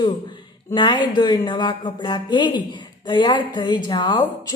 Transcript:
નાહી ધોઈ નવા કપડાં પહેરી તૈયાર થઈ જાઉં છું.